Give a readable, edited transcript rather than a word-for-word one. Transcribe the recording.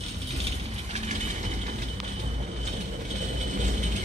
(no speech)